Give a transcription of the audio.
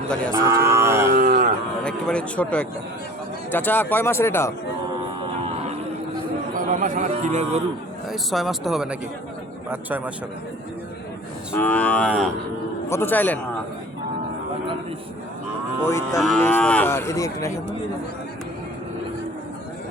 আমদানি আছে, আর একেবারে ছোট একটা। চাচা, কয় মাসের এটা? বাবা মাস আমার কিনে গরু। এই 6 মাস তো হবে নাকি? 5-6 মাস হবে। কত চাইলেন? 45,000। এদিকে একটু দেখেন তো।